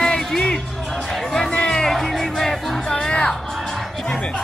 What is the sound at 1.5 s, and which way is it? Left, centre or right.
Music, centre.